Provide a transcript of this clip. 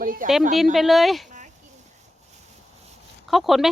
เต็มดินไปเลย เขาขนไป